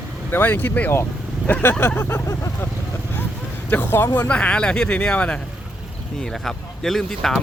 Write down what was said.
แต่ว่ายังคิดไม่ออก จะของวนมาหาแล้วที่ทีเนี้ยมันนะ นี่แหละครับ อย่าลืมติดตาม